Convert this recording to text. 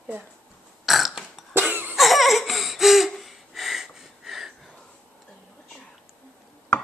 Yeah.